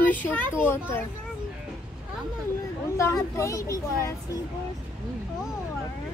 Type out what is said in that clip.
Еще кто-то. Вон там кто-то купается.